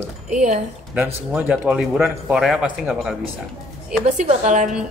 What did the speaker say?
Iya. Dan semua jadwal liburan ke Korea pasti nggak bakal bisa. Ya pasti bakalan.